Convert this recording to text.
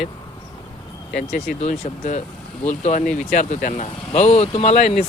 त्यांच्याशी दोन शब्द बोलतो आणि विचारतो त्यांना. भाऊ, तुम्हाला.